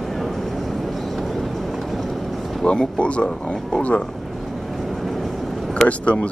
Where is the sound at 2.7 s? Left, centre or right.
Left.